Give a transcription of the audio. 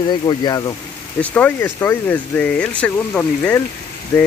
Degollado. Estoy desde el segundo nivel de